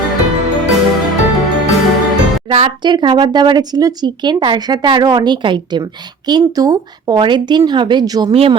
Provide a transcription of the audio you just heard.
রাত্রের খাবার দাবারে ছিল চিকেন, তার সাথে আরও অনেক আইটেম। কিন্তু পরের দিন হবে জমিয়ে।